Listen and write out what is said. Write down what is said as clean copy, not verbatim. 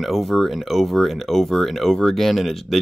Over and over and over and over again, and they